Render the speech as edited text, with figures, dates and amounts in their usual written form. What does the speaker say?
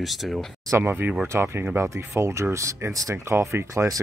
Used to. Some of you were talking about the Folgers Instant Coffee Classic.